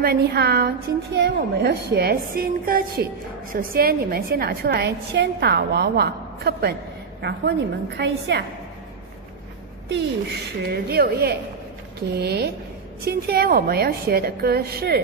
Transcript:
们你好，今天我们要学新歌曲。首先，你们先拿出来《千岛娃娃》课本，然后你们看一下第16页。给，今天我们要学的歌是。